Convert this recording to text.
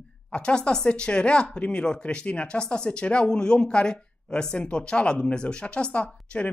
Aceasta se cerea primilor creștini, aceasta se cerea unui om care se întorcea la Dumnezeu și aceasta cerem.